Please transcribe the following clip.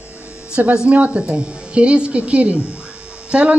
Σεβασμιώτατε, κυρίες και κύριοι, θέλω